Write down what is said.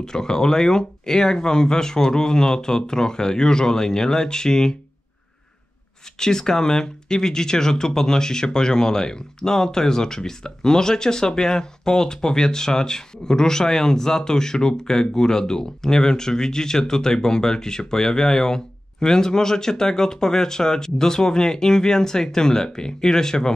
Trochę oleju. I jak wam weszło równo, to trochę już olej nie leci. Wciskamy i widzicie, że tu podnosi się poziom oleju. No to jest oczywiste. Możecie sobie poodpowietrzać, ruszając za tą śrubkę góra-dół. Nie wiem, czy widzicie, tutaj bąbelki się pojawiają. Więc możecie tak odpowietrzać. Dosłownie im więcej, tym lepiej. Ile się wam